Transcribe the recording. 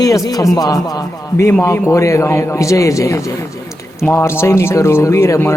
ಸ್ತಂಭ ಭೀಮಾ ಕೋರೆಗಾಂವ್ ವಿಜಯ ದಿನ. ಮಹಾರ್ ಸೈನಿಕರು ವೀರ.